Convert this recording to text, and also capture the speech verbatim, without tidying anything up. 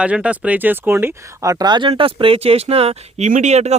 Trajenta spray చేసుకోండి. ఆ Trajenta spray చేసిన ఇమీడియట్గా.